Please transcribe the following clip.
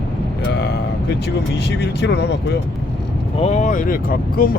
야, 그 지금 21km 남았고요. 이래 가끔.